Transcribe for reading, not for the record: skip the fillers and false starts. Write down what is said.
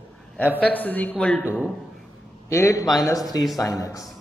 Fx is equal to 8 minus 3 sin x.